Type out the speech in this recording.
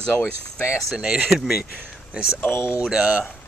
Has always fascinated me. This old